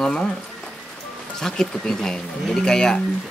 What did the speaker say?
Ngomong sakit kuping saya. Jadi kayak.